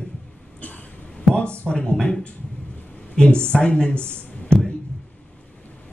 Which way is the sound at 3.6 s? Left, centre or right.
Left.